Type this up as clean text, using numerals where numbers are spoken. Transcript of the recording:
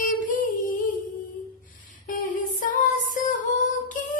भी एहसास हो कि।